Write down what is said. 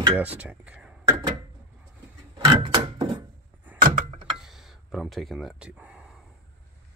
Gas tank. But I'm taking that too.